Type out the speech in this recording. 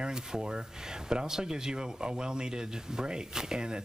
For, but also gives you a well-needed break and a